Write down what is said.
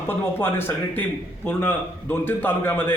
गणपत बापू आणि सगळी टीम पूर्ण 2-3 तालुक्यामध्ये.